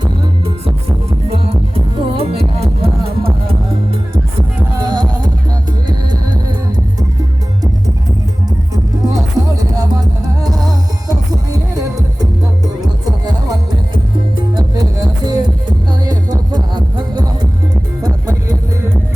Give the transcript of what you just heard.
สุขสุขว่าโอ้ไม่อาจว่ามา สา ธุ สาวเหลือวันนาต้องสวยเด่น ต้องตัววันเพ็ญ เป็นที่ไอ้ขอฝากพักก็ ฝากไป